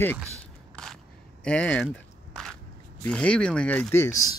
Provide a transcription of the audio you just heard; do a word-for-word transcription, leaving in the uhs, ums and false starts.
Pigs. And behaving like this.